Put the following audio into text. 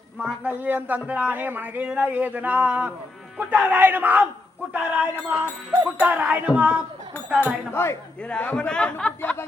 மாங்கல்யம் தந்தனானே மனகேதுனா ஏதுனா குட்டாராயணமாம் குட்டாராயணமாம் குட்டாராயணமாம் குட்டாராயணமாம். இதுல அவன குட்டியா.